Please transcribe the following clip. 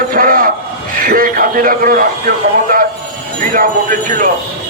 ছাড়া শেখ হাসিনা কোনো রাষ্ট্রীয় ক্ষমতায় বিনা ভোটে ছিল।